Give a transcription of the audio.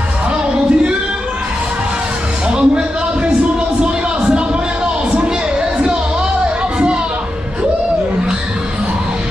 Alors on continue. On va vous mettre dans la pression comme ça, on y va. C'est la première danse, ok, let's go. Allez, hop ça.